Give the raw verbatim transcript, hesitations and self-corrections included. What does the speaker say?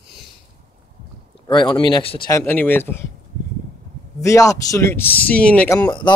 Right, on to me next attempt anyways, but the absolute scenic, I'm, that